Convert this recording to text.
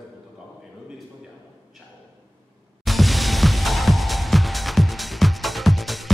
.com e noi vi rispondiamo. Ciao!